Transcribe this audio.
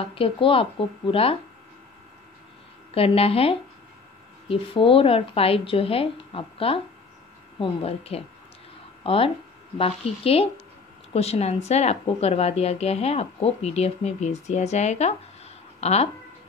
वाक्य को आपको पूरा करना है। ये 4 और 5 जो है आपका होमवर्क है और बाकी के क्वेश्चन आंसर आपको करवा दिया गया है, आपको PDF में भेज दिया जाएगा। आप।